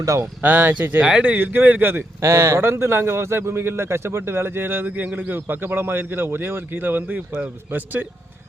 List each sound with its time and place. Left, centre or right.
0.4 s speech: right
2.2 s a man's voice: right